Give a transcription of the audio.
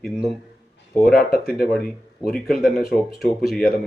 ഇന്നും പോരാട്ടത്തിന്റെ വഴി ഒരിക്കൽ തന്നെ സ്റ്റോപ്പ് ചെയ്യാതെ.